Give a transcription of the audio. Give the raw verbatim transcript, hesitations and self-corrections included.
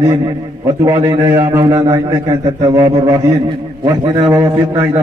وتب علينا يا مولانا إنك أنت التواب الرحيم. واهدنا ووفقنا إلى.